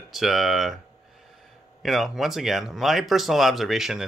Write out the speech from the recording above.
You know, once again, my personal observation